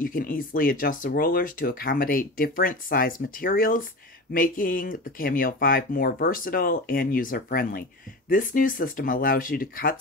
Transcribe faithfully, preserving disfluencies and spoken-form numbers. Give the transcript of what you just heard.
You can easily adjust the rollers to accommodate different size materials, making the Cameo five more versatile and user-friendly. This new system allows you to cut